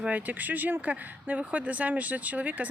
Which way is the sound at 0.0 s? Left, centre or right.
Right.